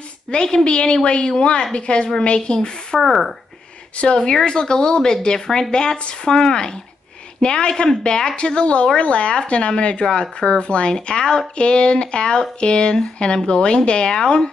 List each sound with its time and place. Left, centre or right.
0.3 s speech: centre
3.0 s speech: centre
3.9 s speech: left
4.2 s speech: centre